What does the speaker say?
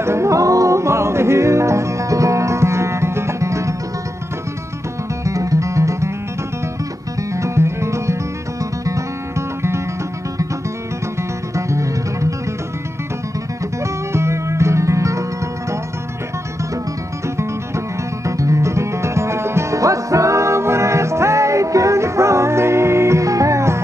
Home on the hill. But someone has taken you from me.